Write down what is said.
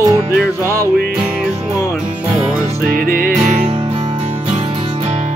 There's always one more city.